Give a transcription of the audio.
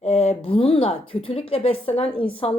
Bununla kötülükle beslenen insanlar.